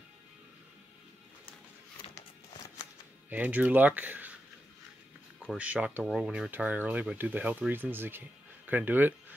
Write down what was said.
Andrew Luck, of course, shocked the world when he retired early, but due to health reasons, he couldn't do it.